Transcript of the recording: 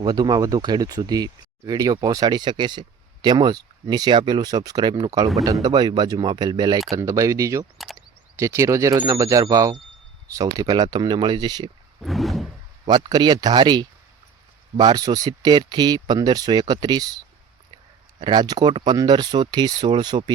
વધુમાં વધુ ખેડૂત સુધી વિડીયો પહોંચાડી શકે છે. તેમજ નીચે આપેલું સબસ્ક્રાઈબનું કાળું બટન દબાવી બાજુમાં આપેલ બેલ આઇકન દબાવી દીજો, જેથી રોજે રોજના બજાર ભાવ સૌથી પહેલાં તમને મળી જશે. વાત કરીએ ધારી 1270થી 1531, રાજકોટ 1500થી 1600.